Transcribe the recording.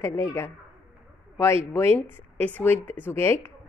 تلاجة White Point أسود زجاج.